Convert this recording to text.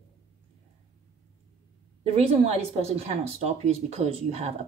The reason why this person cannot stop you is because you have a